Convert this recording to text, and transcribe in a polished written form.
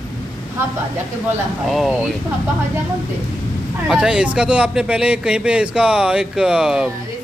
ভাপা যাকে বলা হয়, ইলিশ ভাপা হয় যেমন তেমনি। अच्छा, इसका तो आपने पहले कहीं पे इसका एक।